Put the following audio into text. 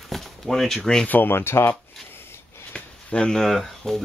1 inch of green foam on top. Then hold